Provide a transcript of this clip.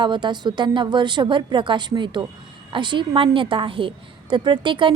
लावत असतो त्यांना वर्षभर प्रकाश मिळतो अशी मान्यता आहे. तर प्रत्येकाने.